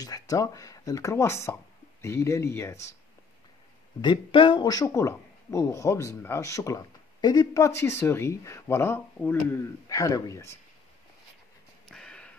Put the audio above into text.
حتى الكرواسه، الهلاليات، des pains au chocolat، وخبز مع الشوكولات، et des pâtisseries، voilà، والحلويات.